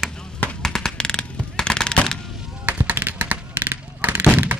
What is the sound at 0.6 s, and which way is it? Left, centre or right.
Machine gun, centre.